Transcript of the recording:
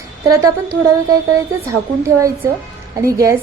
तर आता आपण थोडा वेळ काय करायचं, झाकून ठेवायचं आणि गॅस.